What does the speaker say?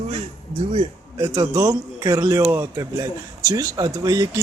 Диви, это Дон Корлеоне, блядь. Чуєш, а твій який?